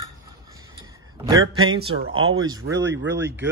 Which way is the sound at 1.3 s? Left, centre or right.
Right.